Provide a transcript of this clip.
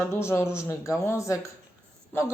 Dużo różnych gałązek. Mogą